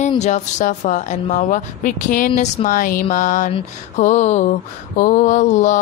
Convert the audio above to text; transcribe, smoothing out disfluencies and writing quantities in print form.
Of Safa and Marwa rekindles my iman. Oh, oh Allah.